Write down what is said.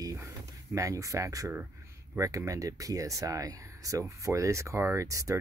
Manufacturer recommended PSI. So for this car, it's